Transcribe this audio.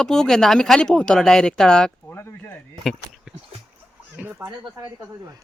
पोहूक येणार, आम्ही खाली पोहतलो डायरेक्ट तळाक. पाण्यात बसा कधी कसं.